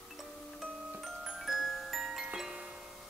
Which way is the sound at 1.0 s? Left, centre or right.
Centre.